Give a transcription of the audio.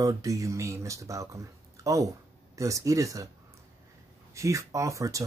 Do you mean, Mr. Balcomb? Oh, there's Editha. She offered to